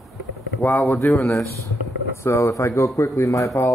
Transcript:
While we're doing this. So if I go quickly, my apologies.